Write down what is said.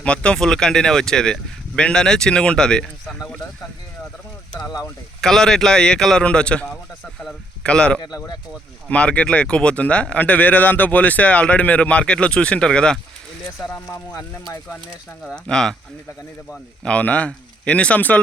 మొత్తం full continue వచ్చేది. Bend అనేది చిన్నగా ఉంటుంది. సన్నగా ఉంటుంది, కంకి మాత్రం విత్తనాలు లా ఉంటాయి. కలర్ ఎట్లా, ఏ కలర్ ఉండొచ్చు? బాగుంటుంది sir colour. Colour. మార్కెట్లో కూడా ఎక్కువ పోతుంది. మార్కెట్లో ఎక్కువ పోతుందా? అంటే వేరే దాంతో పోలిస్తే ఆల్రెడీ మీరు మార్కెట్లో చూసింటారు కదా. లేదు సార్, మేము అన్ని మైకు అన్ని వేసినాం కదా. అన్నిట్లకన్నీ ఇదే బాగుంది. అవునా? ఎన్ని సంవత్సరాలు?